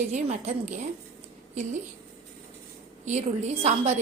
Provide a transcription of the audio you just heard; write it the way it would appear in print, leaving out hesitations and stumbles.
KG ಮಟನ್ಗೆ ಇಲ್ಲಿ ಈರುಳ್ಳಿ, ಸಾಂಬಾರು.